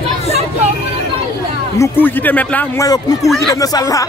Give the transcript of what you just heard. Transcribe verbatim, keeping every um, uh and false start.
Nous courons quitter mettre là, moi nous courons quitter dans salle là.